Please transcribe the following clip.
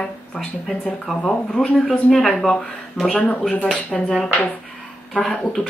właśnie pędzelkowo w różnych rozmiarach, bo możemy używać pędzelków trochę